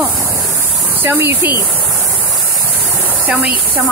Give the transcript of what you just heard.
Show me your teeth. Show me.